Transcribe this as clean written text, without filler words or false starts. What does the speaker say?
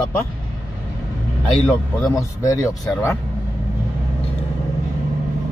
Ahí lo podemos ver y observar.